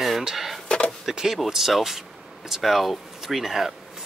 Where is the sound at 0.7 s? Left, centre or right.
Left.